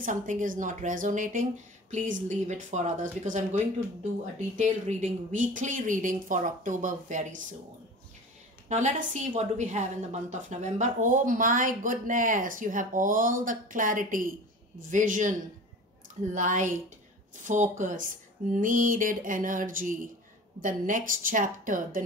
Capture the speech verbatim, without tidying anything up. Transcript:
Something is not resonating, please leave it for others, because I'm going to do a detailed reading, weekly reading for October very soon. Now let us see what do we have in the month of November. Oh my goodness, you have all the clarity, vision, light, focus, needed energy, the next chapter, the